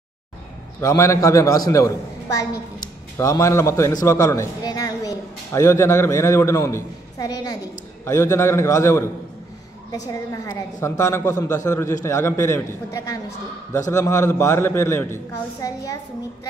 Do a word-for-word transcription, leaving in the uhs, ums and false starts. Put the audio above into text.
రామాయణం కావ్యం రాసింది ఎవరు? వాల్మీకి. రామాయణంలో మొత్తం ఎన్ని శ్లోకాలు ఉన్నాయి? ఇరవై నాలుగు వేలు. అయోధ్య నగరం ఏ నది ఒడ్డున ఉంది? సరే నది. అయోధ్య నగరానికి రాజు ఎవరు? దశరథ మహారాజు. సంతానం కోసం దశరథుడు చేసిన యాగం పేరేమిటి? పుత్రకామేష్టి. దశరథ మహారాజు భార్యల పేర్లు ఏమిటి? కౌసల్య, సుమిత్ర.